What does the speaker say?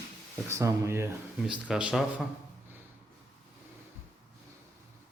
Так само є містка шафа.